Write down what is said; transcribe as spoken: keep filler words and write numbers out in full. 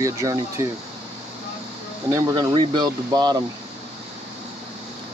Be a journey too. And then we're gonna rebuild the bottom.